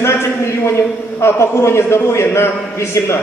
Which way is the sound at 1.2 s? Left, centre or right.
Left.